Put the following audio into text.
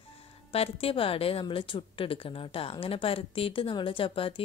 പരത്തിയ പാടെ നമ്മൾ ചുട്ടെടുക്കണം കേട്ടോ. അങ്ങനെ പരത്തിയിട്ട് നമ്മൾ ചപ്പാത്തി